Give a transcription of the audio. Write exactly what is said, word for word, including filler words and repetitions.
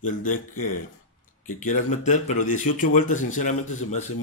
del deck que, que quieras meter, pero dieciocho vueltas sinceramente se me hace.